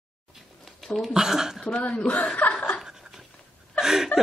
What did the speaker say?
저거 그냥 돌아다니는 거.